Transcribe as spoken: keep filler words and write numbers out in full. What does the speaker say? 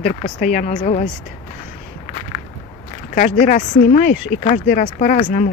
Постоянно залазит. Каждый раз снимаешь и каждый раз по-разному.